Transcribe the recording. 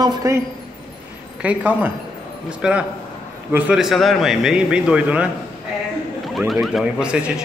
Não, fica aí. Fica aí, calma. Vamos esperar. Gostou desse andar, mãe? Bem, bem doido, né? É. Bem doidão. E você, Titi?